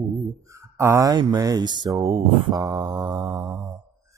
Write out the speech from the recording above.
I may so far.